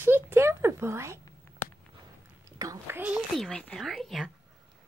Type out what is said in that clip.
You doing, boy? Going crazy with it, aren't you?